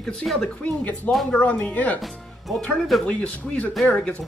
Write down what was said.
You can see how the queen gets longer on the ends. Alternatively, you squeeze it there, it gets